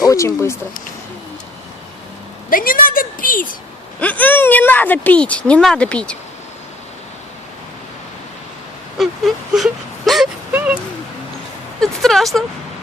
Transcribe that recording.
Очень быстро. Да не надо пить! Не надо пить, не надо пить. Это страшно.